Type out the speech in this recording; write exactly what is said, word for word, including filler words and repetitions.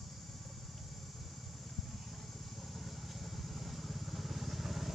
(no speech)